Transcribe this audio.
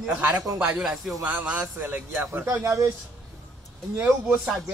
Eha ɖe kpɔm gbadzo le asi o ma se le gia ƒe. Ŋutɔ nya be nye wo bo sagbe.